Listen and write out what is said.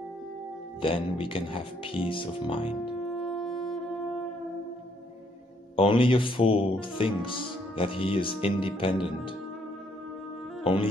Then we can have peace of mind. Only a fool thinks that he is independent. Only